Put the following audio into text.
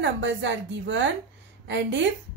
Numbers are given and if